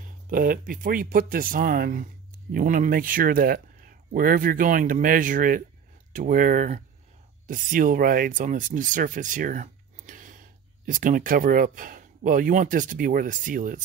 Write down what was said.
But before you put this on, you want to make sure that wherever you're going to measure it to where the seal rides on this new surface here is going to cover up. Well, you want this to be where the seal is.